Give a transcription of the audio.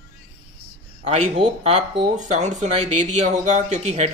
I hope आपको sound सुनाई दे दिया होगा, क्योंकि।